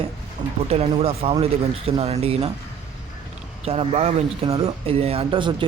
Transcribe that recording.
పొట్టేలన్నీ కూడా ఫామ్లో అయితే పెంచుతున్నారండి. ఈయన చాలా బాగా పెంచుతున్నారు. ఇది అడ్రస్ వచ్చేసి.